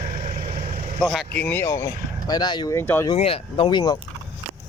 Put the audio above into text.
ต้องหักกิ่งนี้ออกนี่ไปได้อยู่เองจอดอยู่เงี้ยต้องวิ่งหรอก